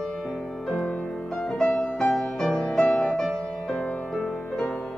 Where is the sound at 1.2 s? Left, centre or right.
Centre.